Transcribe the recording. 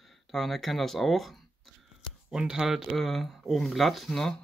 Daran erkennt das auch. Und halt oben glatt, ne?